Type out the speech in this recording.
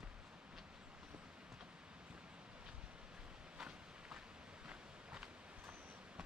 (no speech)